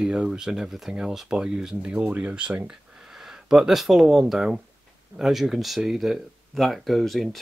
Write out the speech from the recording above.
Videos and everything else by using the AudioSink. But let's follow on down. As you can see, that goes into